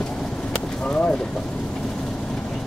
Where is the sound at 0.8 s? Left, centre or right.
Left.